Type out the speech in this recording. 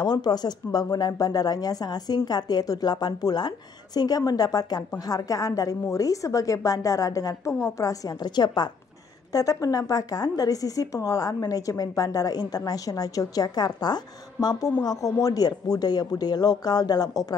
Namun proses pembangunan bandaranya sangat singkat, yaitu 8 bulan, sehingga mendapatkan penghargaan dari Muri sebagai bandara dengan pengoperasian tercepat. Tetep menambahkan, dari sisi pengelolaan manajemen Bandara Internasional Yogyakarta mampu mengakomodir budaya-budaya lokal dalam operasi.